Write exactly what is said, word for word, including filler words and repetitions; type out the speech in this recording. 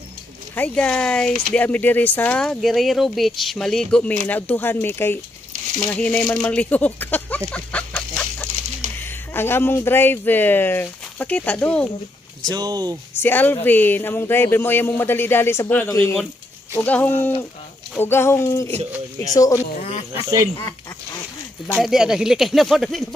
Hi guys, di ami diri sa Guerrero Beach, maligo mi, naudtuhan mi kay mga hinay man manlihok. Ang among driver, pakita dong. Joe. Si Alvin, among driver mo among madali-dali sa bukid. Ugahong ugahong igsuon. Asin. Di ada hilikay na po.